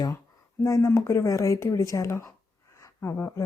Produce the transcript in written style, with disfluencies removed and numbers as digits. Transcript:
എന്നാൽ നമുക്കൊരു വെറൈറ്റി പിടിച്ചാലോ? അപ്പോൾ.